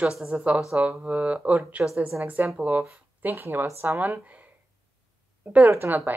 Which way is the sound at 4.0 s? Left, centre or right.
Right.